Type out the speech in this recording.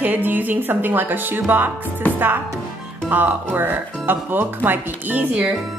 Kids, using something like a shoebox to stack or a book might be easier.